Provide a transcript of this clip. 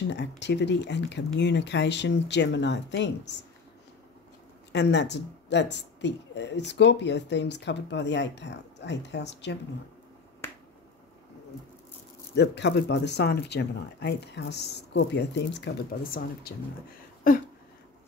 Activity and communication, Gemini themes. And that's the Scorpio themes covered by the eighth house Gemini. Covered by the sign of Gemini. Eighth house Scorpio themes covered by the sign of Gemini.